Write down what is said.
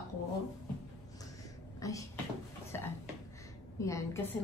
Ako. Ay, saan? Yan, kasi.